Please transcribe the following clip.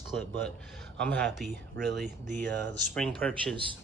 Clip, but I'm happy, really. The spring perches.